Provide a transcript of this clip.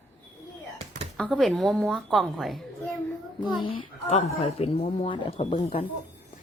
เอาก็เป็นมัวมัวๆกล้องข่อย นี่กล้องข่อยเป็นมัวมัวๆเดี๋ยวข่อยเบิ่งกัน